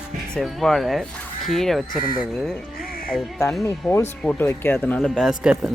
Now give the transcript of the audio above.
செவ்வாழை கீழே வச்சுருந்தது. அது தண்ணி ஹோல்ஸ் போட்டு வைக்காதனால பேஸ்கெட்.